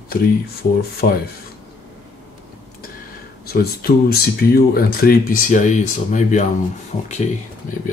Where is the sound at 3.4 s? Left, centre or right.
Left.